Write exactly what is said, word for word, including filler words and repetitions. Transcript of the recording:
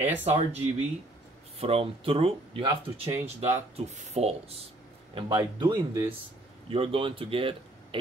S R G B from true, you have to change that to false. And by doing this, you're going to get